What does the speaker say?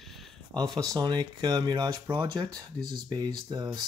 Alphasonik Mirage project. This is based